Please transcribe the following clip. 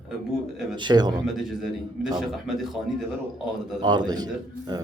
Bu evet. Şeyh olan. Ahmed-i Cezeri. Bir de Tamam. Şeyh Ahmed-i Khani de var, o Ağrı'dadır. Ağrı'daki. Ayrıdır. Evet.